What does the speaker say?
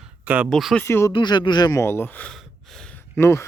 Каже, бо щось його дуже-дуже мало. Ну,